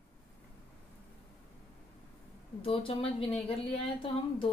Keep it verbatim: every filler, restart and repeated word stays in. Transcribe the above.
दो चम्मच विनेगर लिया है तो हम दो।